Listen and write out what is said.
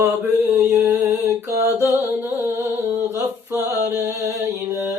Büyük adını gaffar eyle.